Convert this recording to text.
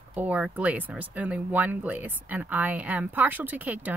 or glaze. There was only one glaze, and I am partial to cake.